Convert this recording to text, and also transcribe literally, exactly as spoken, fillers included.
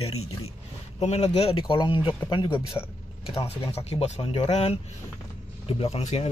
Jari. Jadi lumayan lega. Di kolong jok depan juga bisa kita masukin kaki buat selonjoran. Di belakang sini.